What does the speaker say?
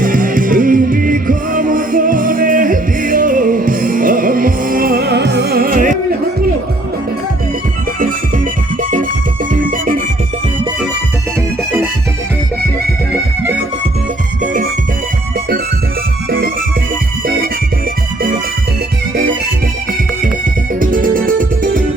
তুমি ক্ষমা করে দিও আমায়। হাতগুলো।